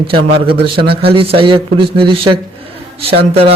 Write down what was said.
यांच्या मार्गदर्शनाखाली सहाय्यक पोलीस निरीक्षक शांताराम.